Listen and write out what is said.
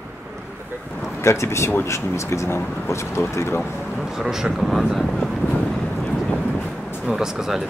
Как тебе сегодняшний Минское «Динамо», против которого ты играл? Ну, хорошая команда. Ну, рассказали.